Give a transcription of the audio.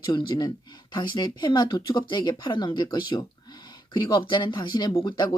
존즈는 당신을 페마 도축업자에게 팔아넘길 것이오. 그리고 업자는 당신의 목을 따고